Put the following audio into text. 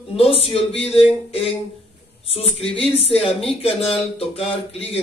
No se olviden en suscribirse a mi canal, tocar clic.